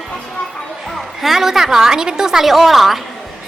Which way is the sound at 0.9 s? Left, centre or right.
Centre.